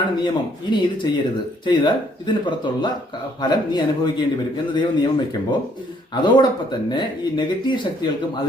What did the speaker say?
നിയമം, ഇനി ഇത് ചെയ്യരുത്, ചെയ്താൽ ഇതിന് പുറത്തുള്ള ഫലം നീ അനുഭവിക്കേണ്ടി വരും എന്ന് ദൈവം നിയമം വെക്കുമ്പോൾ അതോടൊപ്പം തന്നെ ഈ നെഗറ്റീവ് ശക്തികൾക്കും.